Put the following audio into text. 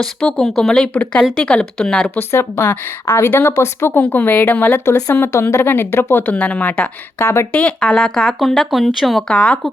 పసుపు కుంకుమలో ఇప్పుడు కల్తీ కలుపుతున్నారు. ఆ విధంగా పసుపు కుంకుమ వేయడం వల్ల తులసమ్మ తొందరగా నిద్రపోతుందనమాట. కాబట్టి అలా కాకుండా కొంచెం ఒక ఆకు.